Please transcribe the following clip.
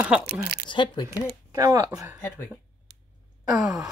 Up. It's Hedwig, isn't it? Go up. Hedwig. Oh.